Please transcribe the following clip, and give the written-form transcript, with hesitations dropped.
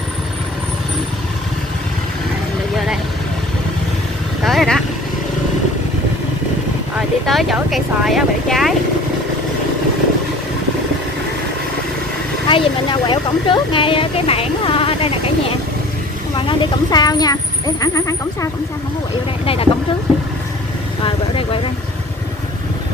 Mình vô đây. Tới rồi đó. Rồi đi tới chỗ cây xoài á, quẹo trái. Thay vì mình quẹo cổng trước ngay cái bảng đây là cả nhà. Mà nên đi cổng sau nha. Đi thẳng thẳng thẳng cổng sau, không có quẹo vô đây. Đây là cổng trước. Rồi quẹo đây, quẹo đây.